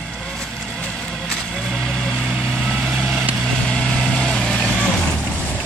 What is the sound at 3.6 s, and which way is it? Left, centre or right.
Vehicle, centre.